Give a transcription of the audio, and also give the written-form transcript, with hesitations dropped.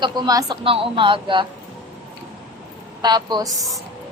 Ka pumasok ng umaga. Tapos,